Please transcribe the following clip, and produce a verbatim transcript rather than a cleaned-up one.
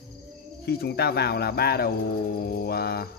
Khi chúng ta vào là ba đầu.